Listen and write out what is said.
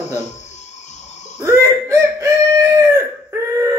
Them.